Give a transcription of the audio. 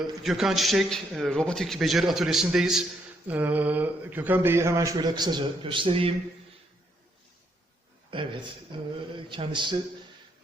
Gökhan Çiçek, Robotik Beceri Atölyesi'ndeyiz. Gökhan Bey'i hemen şöyle kısaca göstereyim. Evet, kendisi.